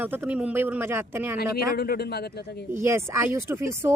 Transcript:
नव्हतं, तर मी मुंबईवरून माझ्या आत्याने आणलं होता. आणि मी रडून रडून मागितलं होतं घे. Yes, I used to feel so.